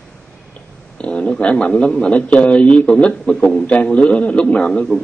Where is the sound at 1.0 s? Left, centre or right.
Centre.